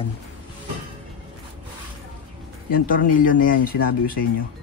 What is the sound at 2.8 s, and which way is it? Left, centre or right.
Speech, left.